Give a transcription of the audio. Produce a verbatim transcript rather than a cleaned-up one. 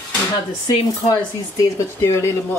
We have the same cars these days, but they're a little more